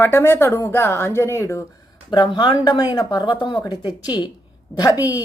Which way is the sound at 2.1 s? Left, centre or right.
Left.